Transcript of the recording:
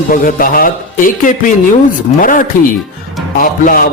बघत आहात AKP news Marathi, आपला.